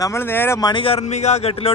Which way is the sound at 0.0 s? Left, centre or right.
Centre.